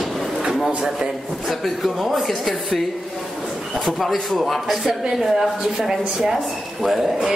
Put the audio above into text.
Comment on s'appelle? Elle s'appelle comment et qu'est-ce qu'elle fait? Il faut parler fort, hein, Elle s'appelle Art Diferencias. Ouais.